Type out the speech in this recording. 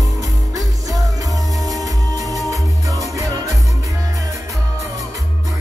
Nunca hubiera descubierto.